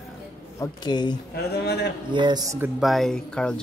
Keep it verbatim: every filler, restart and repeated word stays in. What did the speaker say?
Okay. Yes, goodbye, Carl.